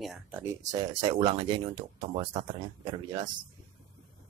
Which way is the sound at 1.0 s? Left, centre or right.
Right.